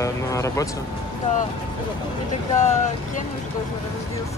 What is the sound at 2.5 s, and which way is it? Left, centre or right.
Speech, centre.